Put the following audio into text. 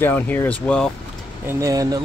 Down here as well. And then